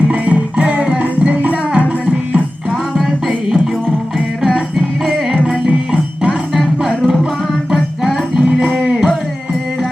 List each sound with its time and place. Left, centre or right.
0.1 s music: right
2.9 s music: centre
5.5 s music: centre
7.7 s music: centre